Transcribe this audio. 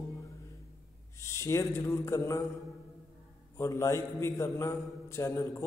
Share ज़रूर करना और लाइक भी करना चैनल को।